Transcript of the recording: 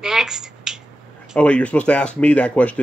Next. Oh, wait, you're supposed to ask me that question.